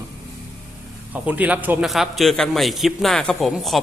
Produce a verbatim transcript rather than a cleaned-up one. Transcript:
ขอบคุณที่รับชมนะครับ เจอกันใหม่คลิปหน้าครับผมขอบ